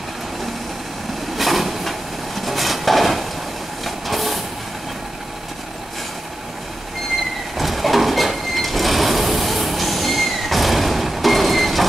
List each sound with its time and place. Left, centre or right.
1.3 s vehicle: centre
2.4 s a sound: centre
3.8 s train: centre
7.5 s vehicle: centre